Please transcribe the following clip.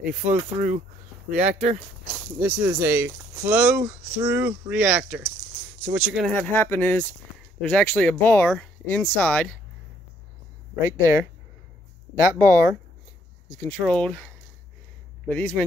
A FlowThru reactor. This is a FlowThru reactor. So what you're going to have happen is there's actually a bar inside right there. That bar is controlled by these